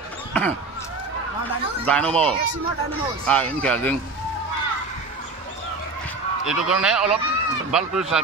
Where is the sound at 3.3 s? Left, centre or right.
Centre.